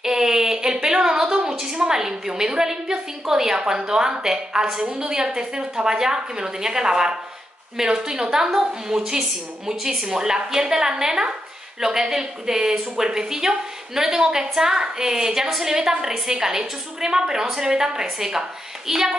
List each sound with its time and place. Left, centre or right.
0.0 s a woman's voice: centre